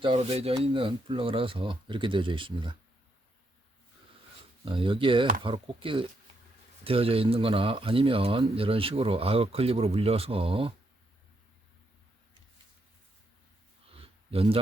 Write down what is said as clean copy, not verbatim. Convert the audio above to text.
자로 되어 있는 플러그라서 이렇게 되어져 있습니다. 여기에 바로 꽂게 되어져 있는 거나 아니면 이런 식으로 아그 클립으로 물려서 연장.